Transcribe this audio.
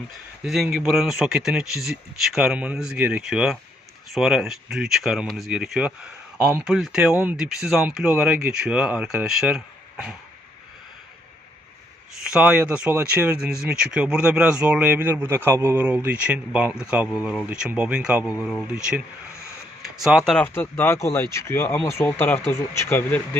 Dediğim gibi buranın soketini çıkarmanız gerekiyor. Sonra duyu çıkarmanız gerekiyor. Ampul T10 dipsiz ampul olarak geçiyor arkadaşlar. Sağ ya da sola çevirdiniz mi çıkıyor. Burada biraz zorlayabilir. Burada kablolar olduğu için, bantlı kablolar olduğu için, bobin kabloları olduğu için. Sağ tarafta daha kolay çıkıyor ama sol tarafta zor çıkabilir.